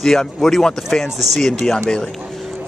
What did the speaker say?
Dion? What do you want the fans to see in Dion Bailey?